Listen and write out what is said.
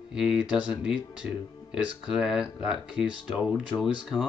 He doesn't need to. It's clear that Keith stole Joey's car.